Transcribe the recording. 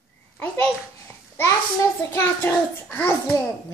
I think that's Mr. Castro's husband.